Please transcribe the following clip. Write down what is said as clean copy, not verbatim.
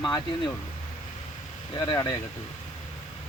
മാറ്റിയെന്നേ ഉള്ളൂ, വേറെ അടയാണ് കെട്ടുന്നത്.